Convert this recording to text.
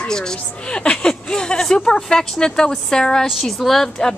Ears. Super affectionate though with Sarah. She's loved